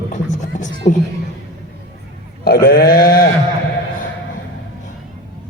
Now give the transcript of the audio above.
जातेस मुली. अगे.